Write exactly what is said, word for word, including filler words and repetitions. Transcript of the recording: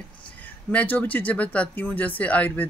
मैं जो भी चीज़ें बताती हूँ, जैसे आयुर्वेद।